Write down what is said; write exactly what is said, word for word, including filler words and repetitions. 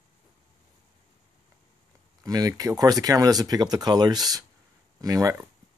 I mean, of course, the camera doesn't pick up the colors. I mean, right.